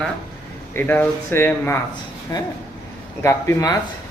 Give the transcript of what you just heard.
এটা হচ্ছে মাছ, হ্যাঁ, গাপ্পি মাছ।